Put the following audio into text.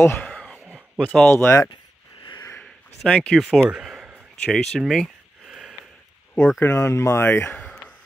With all that, thank you for chasing me, working on my